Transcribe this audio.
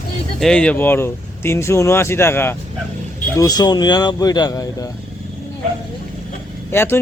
এই যে বড় 379 টাকা, 299 টাকা। এটা এত।